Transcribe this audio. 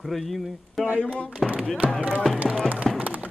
України. Вітаємо! Вітаємо вас!